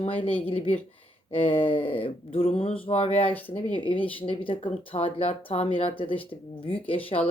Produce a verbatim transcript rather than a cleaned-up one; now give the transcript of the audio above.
ile ilgili bir e, durumunuz var veya işte ne bileyim evin içinde bir takım tadilat, tamirat ya da işte büyük eşyalar.